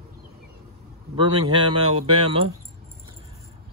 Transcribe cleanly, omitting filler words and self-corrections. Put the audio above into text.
Birmingham, Alabama.